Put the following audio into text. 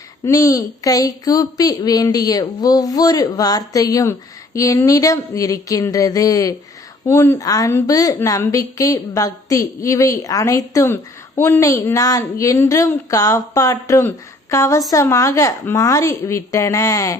நீ கைகூப்பி வேண்டிய ஒவ்வொரு வார்த்தையும் என்னிடம் இருக்கின்றது. உன் அன்பு, நம்பிக்கை, பக்தி இவை அனைத்தும் உன்னை நான் என்றும் காப்பாற்றும் கவசமாக மாறிவிட்டன.